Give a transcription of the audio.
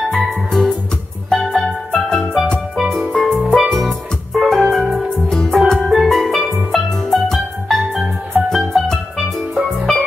(no speech)